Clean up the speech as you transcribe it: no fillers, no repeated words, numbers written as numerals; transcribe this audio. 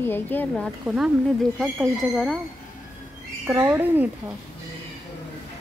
है कि रात को ना हमने देखा कई जगह ना क्राउड ही नहीं था।